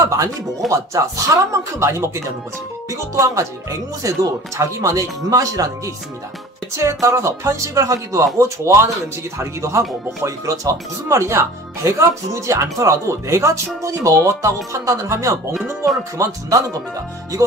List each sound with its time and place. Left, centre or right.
0.0 s music: right
0.7 s speech: right
6.8 s speech: right